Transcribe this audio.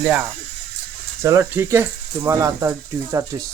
चलो ठीक आहे, तुम्हाला आता टीव्हीचा.